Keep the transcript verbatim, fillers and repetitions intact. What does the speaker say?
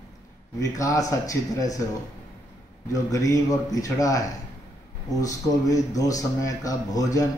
विकास अच्छी तरह से हो, जो गरीब और पिछड़ा है उसको भी दो समय का भोजन।